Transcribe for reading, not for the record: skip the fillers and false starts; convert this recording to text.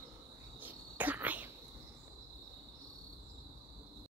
Kai.